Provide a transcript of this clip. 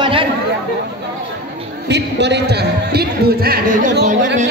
ท่าน ปิดบริจาค ปิดบูชาเด้อโยมพ่อโยมแม่